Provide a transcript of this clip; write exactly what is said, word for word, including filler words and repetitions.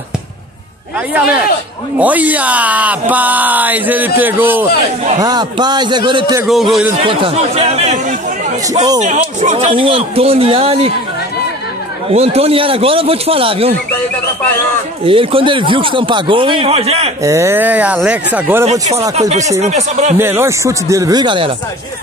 Aí, Alex. Olha, rapaz, ele pegou. Rapaz, agora ele pegou o goleiro do conta. Oh, o Antoniali. O Antoniali, agora eu vou te falar, viu? Ele, quando ele viu que estampagou. É, Alex, agora eu vou te falar uma coisa pra você, viu? Melhor chute dele, viu, galera?